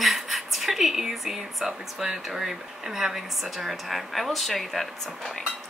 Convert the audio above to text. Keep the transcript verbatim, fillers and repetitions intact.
It's pretty easy and self-explanatory, but I'm having such a hard time. I will show you that at some point.